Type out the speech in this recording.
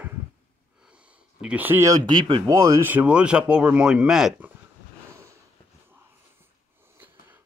You can see how deep it was. It was up over my mat.